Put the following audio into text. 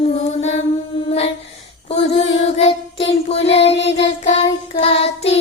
നമ്മൾ പുതുയുഗത്തിൻ പുലരികൾക്കായി.